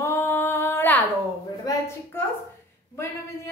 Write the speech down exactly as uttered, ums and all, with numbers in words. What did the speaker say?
Morado, ¿verdad, chicos? Bueno, mis niños.